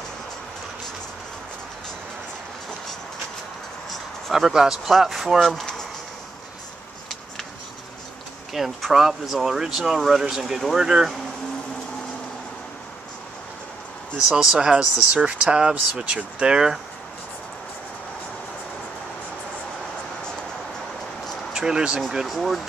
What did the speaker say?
Fiberglass platform. Again, prop is all original, rudder's in good order. This also has the surf tabs, which are there. Trailer's in good order.